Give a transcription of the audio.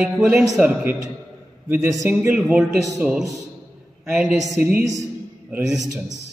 Equivalent circuit with a single voltage source and a series resistance.